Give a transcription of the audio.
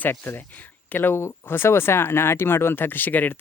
ಆಗ್ತದೆ. ಕೆಲವು ಹೊಸ ಹೊಸ ನಾಟಿ ಮಾಡುವಂಥ ಕೃಷಿಕರು.